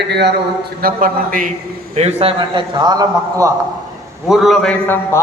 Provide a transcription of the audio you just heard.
రెడ్డి గారు చిన్నప్పటి నుండి వ్యవసాయం అంటే చాలా మక్కువ. ఊర్లో వ్యవసాయం.